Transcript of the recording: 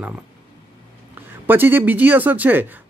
પછી જે બીજી અસર છે.